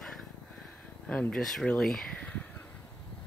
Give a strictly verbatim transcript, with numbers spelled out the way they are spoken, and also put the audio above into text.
I'm just really